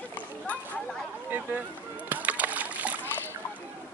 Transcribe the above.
Hilfe!